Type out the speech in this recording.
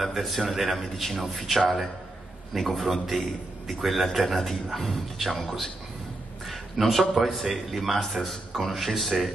L'avversione della medicina ufficiale nei confronti di quella alternativa, diciamo così. Non so poi se Lee Masters conoscesse